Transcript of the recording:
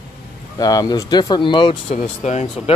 There's different modes to this thing, so